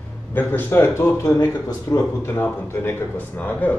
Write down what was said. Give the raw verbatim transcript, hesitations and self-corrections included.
Dakle, šta je to? To je nekakva struja puta napon, to je nekakva snaga.